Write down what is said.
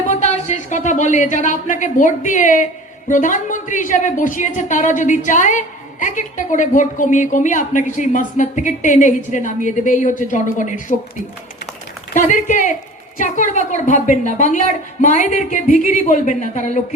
দেবতা শেষ কথা বলে, যারা আপনাকে ভোট দিয়ে প্রধানমন্ত্রী হিসাবে বসিয়েছে তারা যদি চায় এক একটা করে ভোট কমিয়ে কমিয়ে আপনাকে সেই মাসনাদ থেকে টেনে হিচড়ে নামিয়ে দেবে। এই হচ্ছে জনগণের শক্তি। তাদেরকে চাকর বাকর ভাববেন না, বাংলার মায়েদেরকে ভিখিরি বলবেন না, তারা লক্ষ্মী।